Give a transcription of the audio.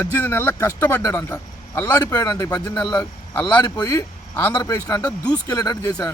18 నెలల కష్టపడ్డాడంట, అల్లాడిపోయాడంట. ఈ 18 నెలలు అల్లాడిపోయి ఆంధ్రప్రదేశ్ అంటే దూసుకెళ్ళేటట్టు చేశాడంట.